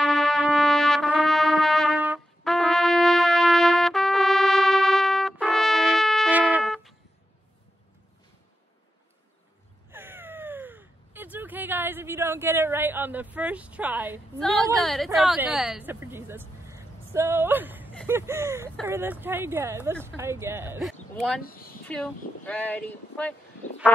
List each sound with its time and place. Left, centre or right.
0.0 s trumpet: centre
9.8 s crow: centre
15.1 s speech: centre
21.4 s speech: left
21.8 s speech: centre